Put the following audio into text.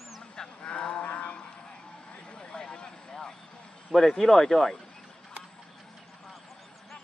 บ่ได้ 400 จ้อย